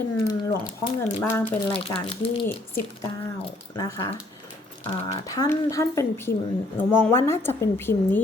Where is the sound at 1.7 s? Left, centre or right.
Left.